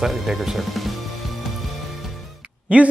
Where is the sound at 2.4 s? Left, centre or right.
Right.